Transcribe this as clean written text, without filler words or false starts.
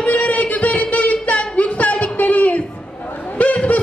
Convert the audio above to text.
Sömürerek üzerinde yükseldikleriyiz. Biz bu